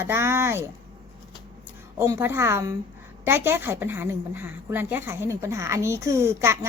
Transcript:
ได้ องค์พระธรรมได้แก้ไขปัญหาหนึ่งปัญหา คุณรันแก้ไขให้หนึ่งปัญหา อันนี้คือง